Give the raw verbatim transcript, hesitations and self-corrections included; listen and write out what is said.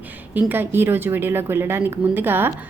ఇంకా ఈరోజు వీడియోలోకి వెళ్ళడానికి ముందుగా.